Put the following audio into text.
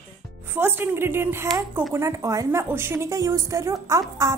First ingredient है coconut oil. मैं ओशनी का यूज़ कर रही हूँ। आप